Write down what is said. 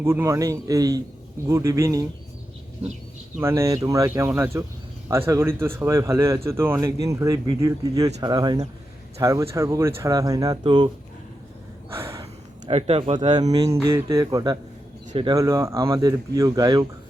Good morning, এই good evening. মানে তোমরা কেমন আছো? আশা করি তো সবাই ভালোই আছো। তো অনেক দিন ধরে ভিডিও টিডিও ছাড়া হয় না, ছাড়বো ছাড়বো করে ছাড়া হয় না। তো একটা কথা, মেন যেটা কথা সেটা হলো আমাদের প্রিয় গায়ক।